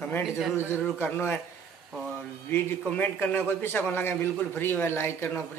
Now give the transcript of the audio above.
Comment जरूर जरूर करनो है। और वीडियो कमेंट करना कोई पैसा कोनी लागे, बिल्कुल फ्री है, लाइक करना फ्री।